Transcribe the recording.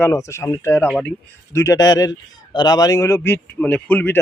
লাগানো আছে। সামনের টায়ার রাবারিং, দুইটা টায়ারের রাবারিং হলো বিট, মানে ফুল বিট।